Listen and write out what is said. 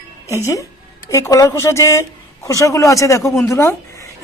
এই যে এই কলার খোসা যে খোসাগুলো আছে দেখো বন্ধুরা,